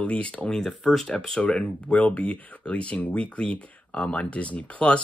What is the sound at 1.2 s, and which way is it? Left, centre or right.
Speech, centre.